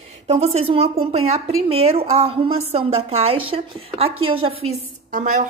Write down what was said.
Então, vocês vão acompanhar primeiro a arrumação da caixa. Aqui eu já fiz a maior